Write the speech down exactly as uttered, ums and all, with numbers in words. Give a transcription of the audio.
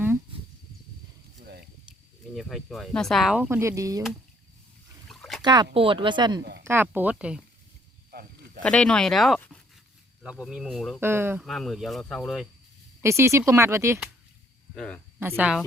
ผู้ใด มีไฟจ่อย น้าสาวคนเดียวดีอยู่กล้าโปดว่าซั่นกล้าโปดเลยก็ได้หน่อยแล้ว เราบ่มีหมูแล้ว เออ มามือเดียวเราเศร้าเลย ได้สี่สิบกว่ามัดวะติ เออ น้าสาว